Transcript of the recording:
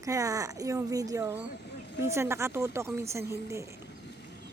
Kaya yung video, minsan nakatutok, minsan hindi.